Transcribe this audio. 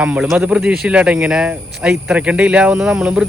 നമ്മളും അത് പ്രതീക്ഷയില്ല കേട്ടോ, ഇങ്ങനെ ഇത്രയ്ക്കും ഡിലേ ആവുന്ന നമ്മളും.